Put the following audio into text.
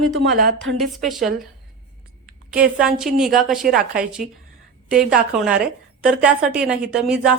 मी तुम्हाला थंडी स्पेशल केसांची निगा कशी राखायची ते दाखवणार आहे. तर त्यासाठी ना इथं मी.